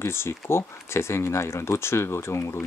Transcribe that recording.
수 있고 재생이나 이런 노출 보정으로.